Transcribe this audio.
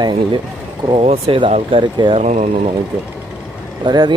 ലൈനിൽ ക്രോസ് ചെയ്ത ആൾക്കാർ കയറണമെന്നൊന്ന് നോക്കും. വളരെയധികം.